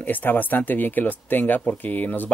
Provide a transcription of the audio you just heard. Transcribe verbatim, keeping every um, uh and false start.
Está bastante bien que los tenga porque nos va